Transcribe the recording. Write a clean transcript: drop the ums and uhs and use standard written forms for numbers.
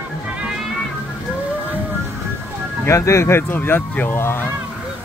你看这个可以坐比较久啊。